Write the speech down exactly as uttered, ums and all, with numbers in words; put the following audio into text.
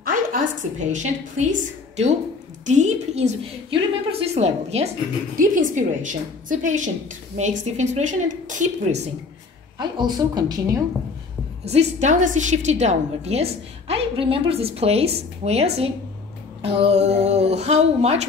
I ask the patient, please do deep, ins- you remember this level, yes? Deep inspiration. The patient makes deep inspiration and keep breathing. I also continue. This dullness is shifted downward, yes? I remember this place where the, uh, how much.